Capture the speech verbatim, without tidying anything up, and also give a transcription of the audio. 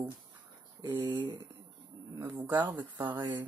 מבוגר וכבר.